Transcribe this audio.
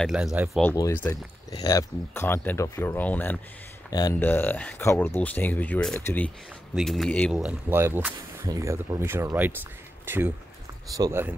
Guidelines I follow is that have content of your own and cover those things which you are actually legally able and liable, and you have the permission or rights to, so that in